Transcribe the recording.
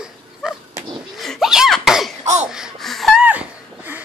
Yeah. Oh.